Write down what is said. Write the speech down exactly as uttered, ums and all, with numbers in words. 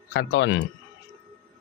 ขั้นต้น